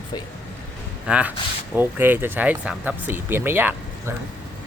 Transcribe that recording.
เฟส อ่ะโอเคจะใช้3/4เปลี่ยนไม่ยากนะ